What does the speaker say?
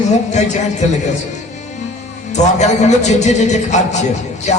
মুখটাই চাঁচতে লেগেছে, তরকারিগুলো চেটে চেটে খাচ্ছে।